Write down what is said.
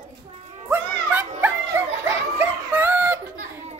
Quack, quack, quack, quack, quack, quack.